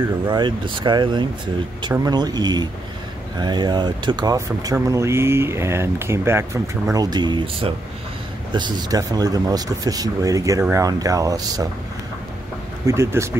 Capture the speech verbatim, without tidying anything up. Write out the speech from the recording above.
To ride the SkyLink to Terminal E. I uh, took off from Terminal E and came back from Terminal D, so this is definitely the most efficient way to get around Dallas. So we did this before.